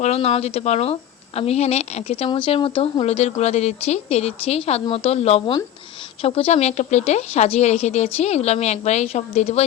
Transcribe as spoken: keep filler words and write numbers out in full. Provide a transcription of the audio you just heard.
পারো, নাও দিতে পারো। আমি এখানে এক চামচের মতো হলুদের গুঁড়া দিয়ে দিচ্ছি, দিয়ে দিচ্ছি স্বাদ মতো লবণ। সব কিছু আমি একটা প্লেটে সাজিয়ে রেখে দিয়েছি, এগুলো আমি একবারেই সব দিয়ে দেবো।